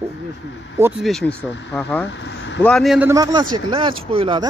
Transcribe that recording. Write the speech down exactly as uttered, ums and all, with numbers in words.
O'ttiz besh ming so'm. Aha. Bularni endi nima qilasiz shekilli, archib qo'yiladi.